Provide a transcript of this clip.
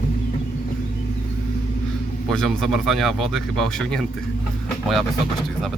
Poziom zamarzania wody chyba osiągnięty. Moja wysokość to jest nawet.